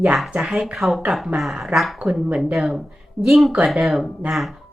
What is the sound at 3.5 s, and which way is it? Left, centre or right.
Speech, right.